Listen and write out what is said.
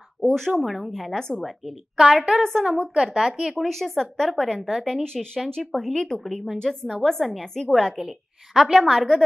ओशो म्हणून घ्यायला सुरुवात केली. कार्टर असं नमूद करतात की 1970 पर्यंत त्यांनी शिष्यांची पहिली तुकडी म्हणजेच नवसन्यासी गोळा केले. आपल्या.